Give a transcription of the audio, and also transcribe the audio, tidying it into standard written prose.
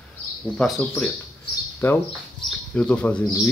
O pássaro preto. Então, eu estou fazendo